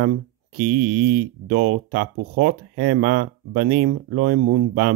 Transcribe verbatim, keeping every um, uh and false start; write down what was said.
כי דור תהפוכות המה, בנים לא אמון בם.